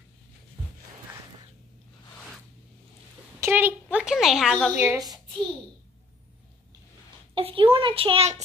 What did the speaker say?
Kennedy, what can they have of yours? T. If you want a chance.